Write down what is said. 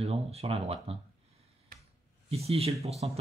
Sur la droite. Hein. Ici, j'ai le pourcentage.